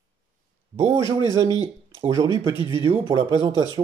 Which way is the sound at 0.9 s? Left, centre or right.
Centre.